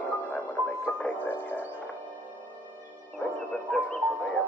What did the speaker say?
And I'm going to make you take that chance. Things have been different for me ever.